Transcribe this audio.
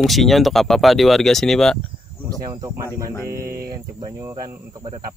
Fungsinya untuk apa Pak di warga sini Pak? Fungsinya untuk mandi-mandi, untuk banyu kan, untuk bertetap.